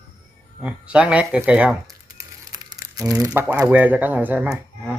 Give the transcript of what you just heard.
Sáng nét cực kỳ không? Mình bắt qua quê cho cả nhà xem ha.